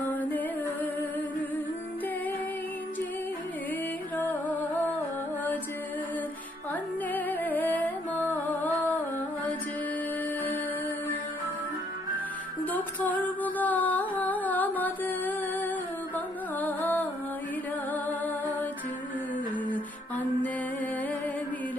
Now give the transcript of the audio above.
Önünde incir ağacı, annem ağacı. Doktor bulamadı bana ilacı, annem.